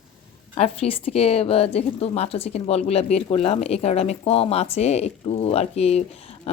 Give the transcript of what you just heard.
আর fridge থেকে যেহেতু মাত্র চিকেন বলগুলো বের করলাম, এই কারণে আমি কম আছে একটু আর কি।